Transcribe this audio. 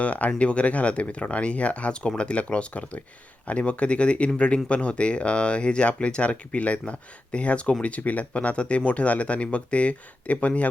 अंडी वगैरे घालते मित्रांनो आणि हाच कोंबडा तिला क्रॉस करतोय. आणि मग कधी कधी इनब्रिडिंग पण होते. हे जे आपले चार पिल्लं आहेत ना, ते ह्याच कोंबडीची पिल्लं आहेत, पण आता ते मोठे झालेत आणि मग ते ते पण ह्या.